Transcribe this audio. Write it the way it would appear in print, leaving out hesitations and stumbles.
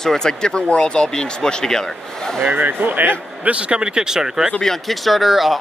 So it's like different worlds all being smushed together. Very, very cool. And this is coming to Kickstarter, correct? This will be on Kickstarter.